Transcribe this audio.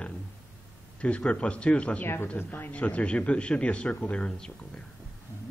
2 squared plus 2 is less than or equal to 10. So there should be a circle there and a circle there.